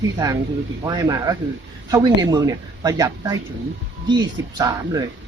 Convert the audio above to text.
ที่ทางซูซูกิเขาให้มาก็คือ ถ้าวิ่งในเมืองเนี่ยประหยัดได้ถึง 23 เลย